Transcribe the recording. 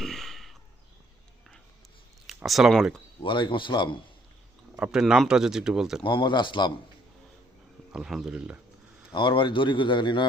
আসসালামু আলাইকুম। ওয়ালাইকুম আসসালাম। আপনার নামটা যদি একটু বলতেন। মোহাম্মদ আসলাম। আলহামদুলিল্লাহ। আমার বাড়ি দড়িগুজানি।